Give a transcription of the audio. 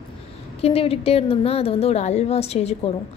கிண்டி விட்டுக்கிட்டே இருந்தோம்னா அது வந்து ஒரு அல்வா ஸ்டேஜுக்கு வரும்.